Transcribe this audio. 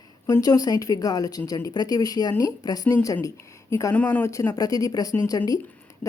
కొంచెం సైంటిఫిక్గా ఆలోచించండి. ప్రతి విషయాన్ని ప్రశ్నించండి. మీకు అనుమానం వచ్చిన ప్రతిదీ ప్రశ్నించండి.